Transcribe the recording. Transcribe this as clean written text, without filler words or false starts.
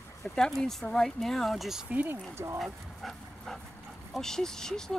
If that means for right now just feeding the dog. Oh, she's looking.